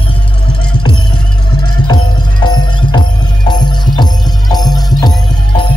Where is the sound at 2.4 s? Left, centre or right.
Centre.